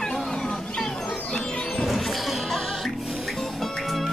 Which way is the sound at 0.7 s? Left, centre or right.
Centre.